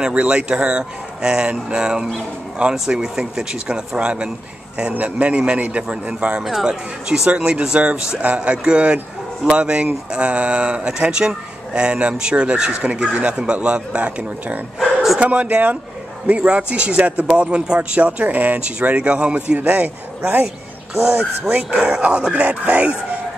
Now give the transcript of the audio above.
Relate to her, and honestly, we think that she's going to thrive in many, many different environments. But she certainly deserves a good, loving attention, and I'm sure that she's going to give you nothing but love back in return. So come on down, meet Roxy. She's at the Baldwin Park Shelter, and she's ready to go home with you today, right? Good, sweet girl. Oh, look at that face.